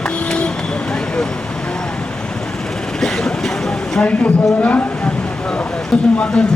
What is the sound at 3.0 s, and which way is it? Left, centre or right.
Vehicle, centre.